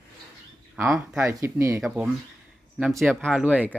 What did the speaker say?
เอาท้ายคลิปนี้ครับผม น้ำเชียร์ผ้ารวย